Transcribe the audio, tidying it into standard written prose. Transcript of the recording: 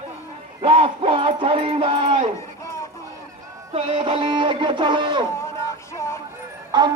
রাজপথ ছাড়ি নাই। সৈয়দ আলী, এগিয়ে চলো।